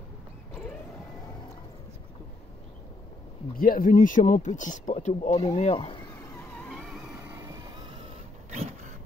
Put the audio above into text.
Bienvenue sur mon petit spot au bord de mer.